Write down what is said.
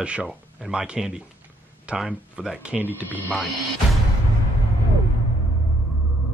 Show and my candy. Time for that candy to be mine.